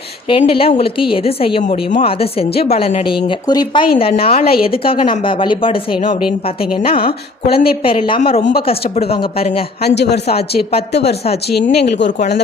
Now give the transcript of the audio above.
ரெண்டில் உங்களுக்கு எது செய்ய முடியுமோ அதை செஞ்சு பலனடையுங்க. குறிப்பாக இந்த நாளை எதுக்காக நம்ம வழிபாடு செய்யணும் அப்படின்னு பார்த்தீங்கன்னா, குழந்தை பேர் இல்லாமல் ரொம்ப கஷ்டப்படுவாங்க பாருங்கள். 5 வருஷம் ஆச்சு, 10 வருஷம் ஆச்சு, இன்னும் எங்களுக்கு ஒரு குழந்தை